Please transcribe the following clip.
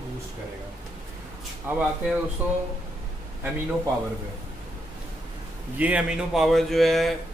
Boost करेगा। अब आते हैं दोस्तों अमीनो पावर पे। ये अमीनो पावर जो है